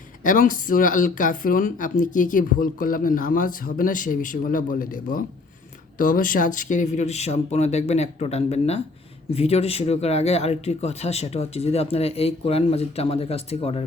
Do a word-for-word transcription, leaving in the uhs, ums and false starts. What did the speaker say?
এবং সূরা আল কাফিরুন আপনি কী কী ভুল করলে আপনার নামাজ হবে না সেই বিষয়গুলো বলে দেব। তো অবশ্যই আজকের এই ভিডিওটি সম্পূর্ণ দেখবেন, একটু টানবেন না। ভিডিওটি শুরু করার আগে আরেকটি কথা, সেটা হচ্ছে যদি আপনারা এই কোরআন মাজিদটা আমাদের কাছ থেকে অর্ডার